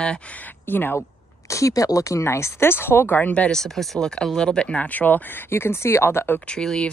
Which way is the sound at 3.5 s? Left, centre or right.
Centre.